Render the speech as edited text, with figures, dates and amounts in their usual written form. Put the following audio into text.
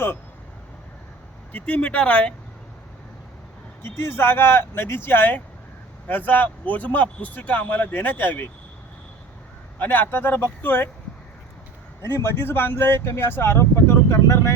किती मीटर आहे, किती जागा नदीची आहे, ह्याचा मोजमाप पुस्तिका आम्हाला देण्यात यावी. आणि आता जर बघतोय, यांनी मधीच बांधलंय, कमी असं आरोप प्रत्यारोप करणार नाही.